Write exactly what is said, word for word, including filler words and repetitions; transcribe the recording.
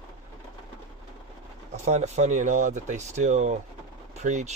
I find it funny and odd that they still preach.